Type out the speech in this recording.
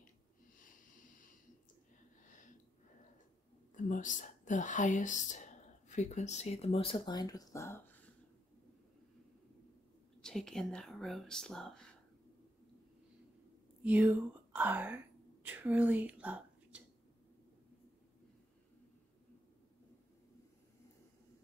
The highest frequency, the most aligned with love. Take in that rose love. You are truly loved.